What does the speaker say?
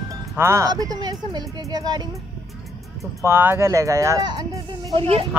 हाँ। अभी तो मेरे से मिल के गया गाड़ी में। तू पागल है यार। अंडरवियर मेरी और ये।